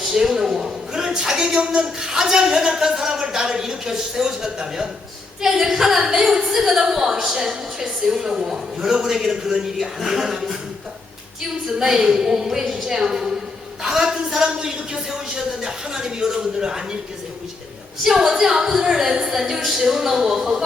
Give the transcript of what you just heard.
使用了我。 그럴 자격이 없는 가장 연약한 사람을 나를 일으켜 세우셨다면 在人看来没有资格的我，神却使用了我。 여러분에게는 그런 일이 안 일어나겠습니까? 弟兄姊妹，我们不也是这样吗？ 나 같은 사람도 일으켜 세우셨는데 하나님이 여러분들을 안 일으켜 세우시겠냐고. 像我这样不得的人，神就使用了我，何况。